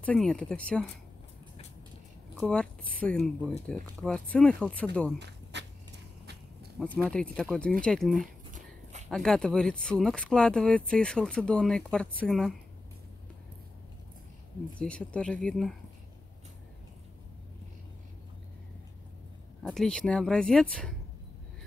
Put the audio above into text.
Нет, это все кварцин будет. Кварцин и халцедон. Вот смотрите, такой вот замечательный агатовый рисунок складывается из халцедона и кварцина. Здесь вот тоже видно. Отличный образец.